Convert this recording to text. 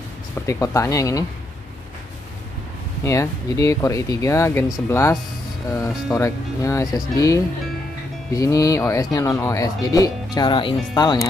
Seperti kotaknya yang ini. Ini ya, jadi Core i3 Gen 11, storage-nya SSD. Di sini OS-nya non OS. Jadi cara installnya.